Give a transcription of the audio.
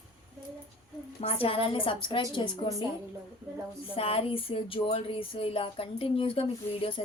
మా ఛానల్ని సబ్స్క్రైబ్ చేసుకోండి. శారీస్, జ్యువెలరీస్ ఇలా కంటిన్యూస్గా మీకు వీడియోస్.